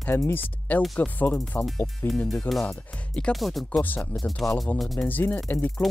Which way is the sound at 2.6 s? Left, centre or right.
Centre.